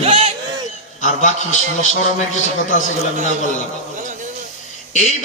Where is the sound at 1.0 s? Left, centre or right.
Left.